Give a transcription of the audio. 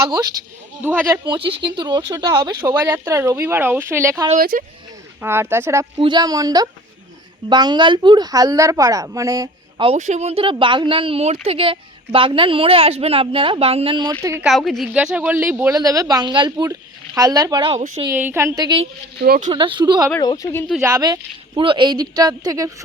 August 2025 কিন্তু road শোটা হবে। শোভাযাত্রা রবিবার অবশ্যই লেখা রয়েছে। আর তাছাড়া পূজা মণ্ডপ বাঙ্গালপুর হালদারপাড়া, মানে অবশ্যই বন্ধুরা বাগনান মোড় থেকে, বাগনান মোড়ে আসবেন আপনারা। বাগনান মোড় থেকে কাউকে জিজ্ঞাসা করলেই বলে দেবে বাঙ্গালপুর হালদারপাড়া। অবশ্যই এইখান থেকেই রোড শোটা শুরু হবে। রোড শো কিন্তু যাবে পুরো এই দিকটা থেকে।